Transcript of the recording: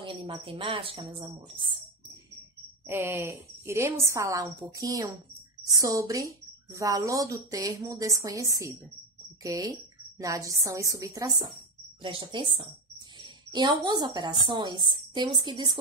De matemática, meus amores, iremos falar um pouquinho sobre valor do termo desconhecido, ok? Na adição e subtração. Presta atenção. Em algumas operações, temos que